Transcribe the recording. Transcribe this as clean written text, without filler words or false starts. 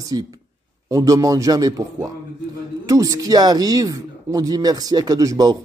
On ne demande jamais pourquoi. Tout ce qui arrive, on dit merci à Kadosh Baruch.